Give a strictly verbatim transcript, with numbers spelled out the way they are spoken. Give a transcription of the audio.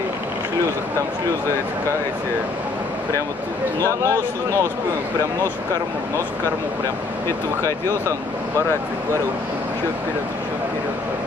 В шлюзах, там шлюзы эти, эти прям вот но, нос в нос, прям нос в корму, нос в корму, прям. Это выходил там по рации, говорил, еще вперед, еще вперед.